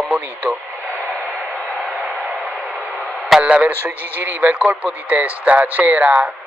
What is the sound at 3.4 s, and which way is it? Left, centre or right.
Speech, right.